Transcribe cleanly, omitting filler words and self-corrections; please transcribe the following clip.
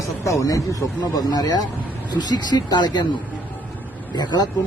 सत्ता होण्याची स्वप्न बघणाऱ्या सुशिक्षित टाळक्यांनो, ढेकळात.